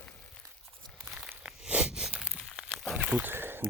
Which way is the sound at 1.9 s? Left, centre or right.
Centre.